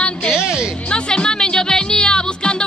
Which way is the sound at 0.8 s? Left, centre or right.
Left.